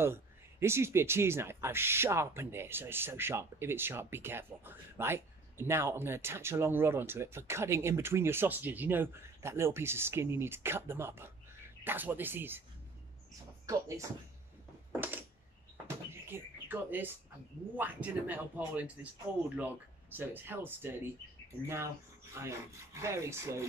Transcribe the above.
This used to be a cheese knife. I've sharpened it, so it's so sharp. If it's sharp, be careful, right? And now I'm going to attach a long rod onto it for cutting in between your sausages. You know, that little piece of skin, you need to cut them up. That's what this is. So I've got this. I've got this. I've whacked in a metal pole into this old log, so it's held sturdy. And now I am very slowly.